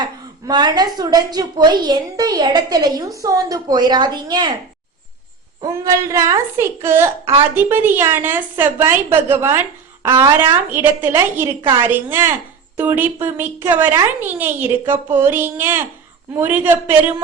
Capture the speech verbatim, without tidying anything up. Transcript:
மனசுடைஞ்சு போய் எந்த இடத்துலயும் சோர்ந்து போயிடாதீங்க. உங்கள் ராசிக்கு அதிபதியான செவ்வாய் பகவான் ஆறாம் இடத்துல இருக்காருங்க. துடிப்பு மிக்கவரா நீங்க இருக்க போறீங்க. முருகப்பெருமான்.